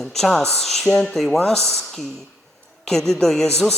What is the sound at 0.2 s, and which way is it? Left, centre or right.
Speech, centre.